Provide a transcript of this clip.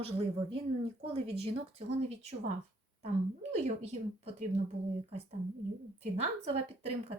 Можливо, він ніколи від жінок цього не відчував. Там, ну, їм потрібно було якась там фінансова підтримка.